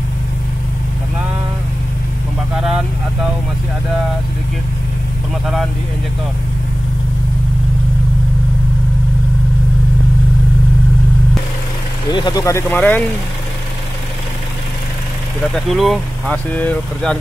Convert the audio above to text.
Karena pembakaran atau masih ada sedikit permasalahan di injektor. Ini satu kali kemarin. Kita tes dulu hasil kerjaan.